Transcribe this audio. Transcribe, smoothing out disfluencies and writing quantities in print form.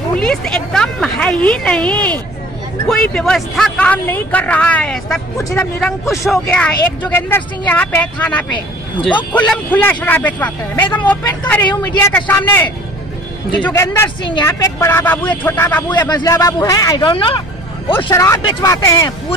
Police एकदम है ही नहीं, कोई व्यवस्था काम नहीं कर रहा है, सब कुछ एकदम निरंकुश हो गया है। एक जोगेंद्र सिंह यहाँ पे है थाना पे, वो खुल्लम खुला शराब बेचवाते हैं। मैं एकदम ओपन कर रही हूँ मीडिया के सामने कि जोगेंद्र सिंह यहाँ पे एक बड़ा बाबू है, छोटा बाबू है, मझला बाबू है, I don't know, वो शराब बेचवाते हैं।